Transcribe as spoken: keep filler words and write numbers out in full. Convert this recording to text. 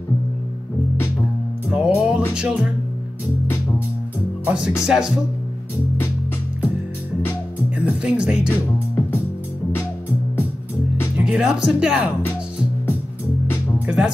And all the children are successful in the things they do. You get ups and downs, 'cause that's